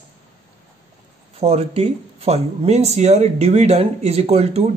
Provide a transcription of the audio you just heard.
45. Means here dividend is equal to